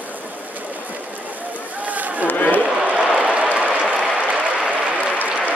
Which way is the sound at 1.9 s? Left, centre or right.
Right.